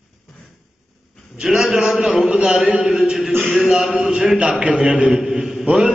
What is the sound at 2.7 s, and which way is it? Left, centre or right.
A man's voice, centre.